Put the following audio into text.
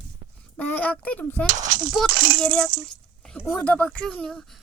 Ben yaktıydım, sen bot bir yere yakmıştın. Orada bakıyorsun ya.